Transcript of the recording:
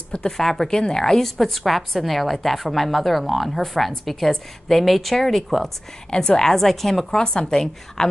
Put the fabric in there. I used to put scraps in there like that for my mother-in-law and her friends because they made charity quilts. And so as I came across something, I'm